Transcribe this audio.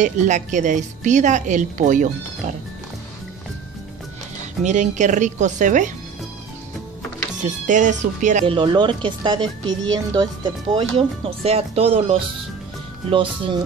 La que despida el pollo. Miren qué rico se ve. Si ustedes supieran el olor que está despidiendo este pollo, o sea, todos los